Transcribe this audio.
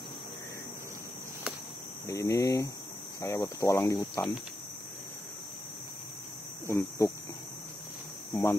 Hari ini saya berpetualang di hutan untuk memantau.